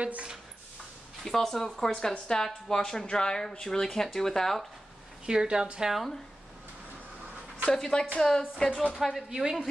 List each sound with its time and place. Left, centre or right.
0.0 s speech: right
1.2 s a woman's voice: centre
5.2 s speech: centre
7.7 s a woman's voice: centre
8.9 s speech: centre